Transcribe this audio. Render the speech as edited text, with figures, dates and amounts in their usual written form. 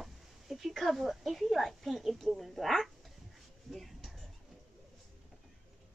If you like paint it blue and black. Yeah.